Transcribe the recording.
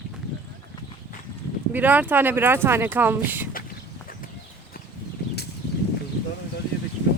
Birer tane birer tane kalmış.